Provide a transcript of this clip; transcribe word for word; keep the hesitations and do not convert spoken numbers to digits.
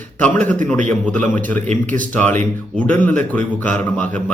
தமிழகத்தினுடைய முதலமைச்சர் M K Stalin உடல்நலக் குறைவு காரணமாக.